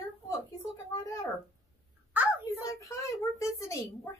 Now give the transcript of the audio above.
Look, he's looking right at her. Oh, he's like, hi, we're visiting. We're